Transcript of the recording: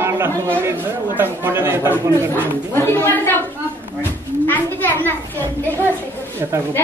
उताको खोलेर यताको बन्द गरिदिनु। यताको।